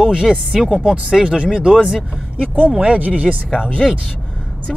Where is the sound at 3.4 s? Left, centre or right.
Centre.